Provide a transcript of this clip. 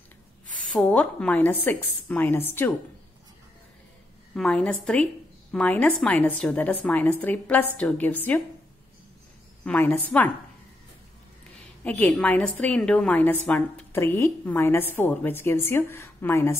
4 minus 6 minus 2. Minus 3 minus minus 2, that is minus 3 plus 2 gives you minus 1. Again, minus 3 into minus 1, 3 minus 4, which gives you minus.